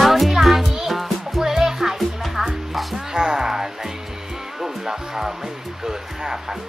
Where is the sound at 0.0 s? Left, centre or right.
Centre.